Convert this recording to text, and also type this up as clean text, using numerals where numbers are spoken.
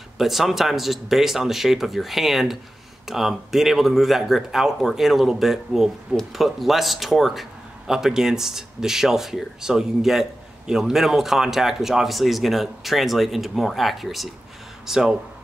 But sometimes just based on the shape of your hand, being able to move that grip out or in a little bit will put less torque up against the shelf here. So you can get, minimal contact, which obviously is going to translate into more accuracy. So